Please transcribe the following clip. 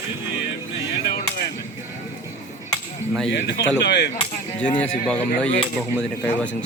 నా ఈ గిత్తలు జూనియర్స్ విభాగంలో ఏ బహుమతిని కైవసం.